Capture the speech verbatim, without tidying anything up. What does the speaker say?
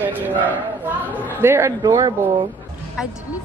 They're adorable. I didn't.